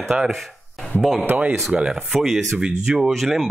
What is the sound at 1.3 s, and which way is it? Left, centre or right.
Speech, right.